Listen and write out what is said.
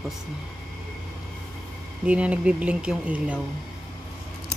Tapos na. Hindi na nagbi-blink yung ilaw.